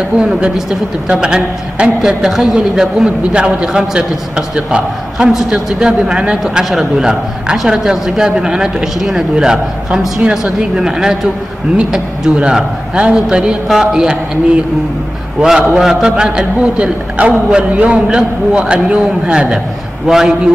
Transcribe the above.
تكونوا قد استفدتم. طبعا أنت تخيل إذا قمت بدعوة 5 أصدقاء، 5 أصدقاء بمعناته 10 دولار، 10 أصدقاء بمعناته 20 دولار، 50 صديق بمعناته 100 دولار. هذه طريقة يعني. وطبعا ال bot الأول يوم له هو اليوم هذا.